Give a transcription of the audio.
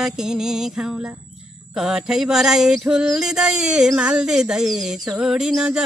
किनी खाउला। कठै बराई ठुल दिँदै माल दिँदै छोडी नजाऊ।